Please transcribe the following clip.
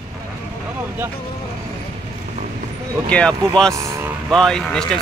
Okay Appu boss, bye, next time.